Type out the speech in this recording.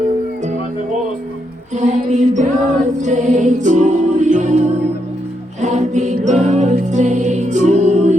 Давайте голосно. Happy birthday to you. Happy birthday to